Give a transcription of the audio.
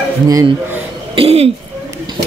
Yan.